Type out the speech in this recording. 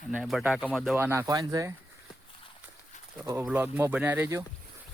અને બટાકામાં દવા નાખવાની છે, તો વ્લોગમાં બન્યા રહેજો.